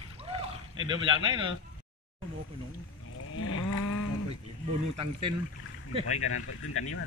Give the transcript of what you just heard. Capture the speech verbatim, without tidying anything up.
ไอ้เดินมาจากไหนเนอะ โมไปหนง ไปโบนูตังเต้น ไปกันนั้นขึ้นกันนี้มา